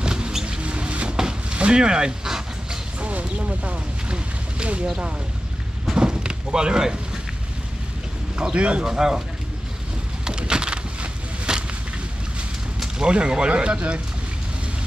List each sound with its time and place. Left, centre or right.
0.0 s rodents: centre
0.6 s rodents: right
1.5 s dog: right
3.0 s a sound: right
5.9 s a sound: right
8.4 s speech: right
8.9 s speech: centre
10.2 s a sound: right
13.0 s speech: right